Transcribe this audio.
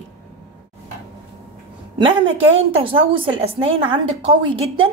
مهما كان تسوس الأسنان عندك قوي جدا.